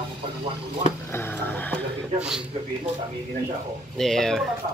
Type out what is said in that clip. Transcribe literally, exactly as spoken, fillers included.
Uh, there.